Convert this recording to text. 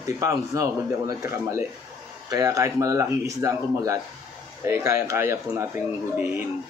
Pounds, no? Kung di ako nagkakamali. Kaya kahit malalaking isda ang kumagat, eh kaya-kaya po nating hulihin.